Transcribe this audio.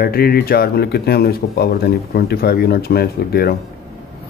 Battery recharge मतलब कितने हमने इसको पावर देनी, 25 यूनिट्स मैं इस वक्त दे रहा हूँ।